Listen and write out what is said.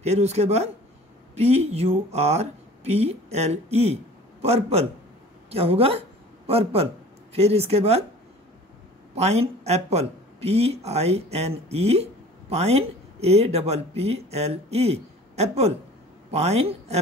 फिर उसके बाद PURPLE purple, क्या होगा? पर्पल। फिर इसके बाद pineapple, PINE pine APPLE apple, pine।